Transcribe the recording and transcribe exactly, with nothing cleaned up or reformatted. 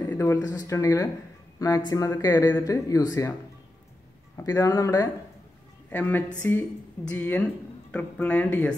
ഇതുപോലത്തെ സിസ്റ്റം ഉണ്ടെങ്കിൽ മാക്സിമം അത് കെയർ ചെയ്തിട്ട് യൂസ് ചെയ്യാം. അപ്പോൾ ഇതാണ് നമ്മുടെ M H C G N triple nine D S.